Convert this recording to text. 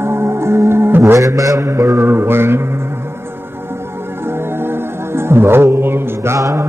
Remember when no one's died.